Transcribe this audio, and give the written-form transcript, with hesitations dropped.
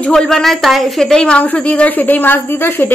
ঝোল বানায় তাই সেটাই মাংস দিয়ে দেয়, সেটাই মাছ দিয়ে দেয়, সেটাই।